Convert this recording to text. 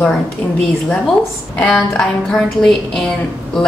Learned in these levels, and I'm currently in